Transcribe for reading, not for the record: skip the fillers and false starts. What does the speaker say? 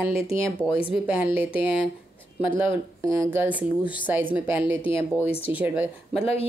लेती हैं, बॉयज़ भी पहन लेते हैं, मतलब girls loose size में पहन लेती हैं, boys T shirt वगैरह, मतलब।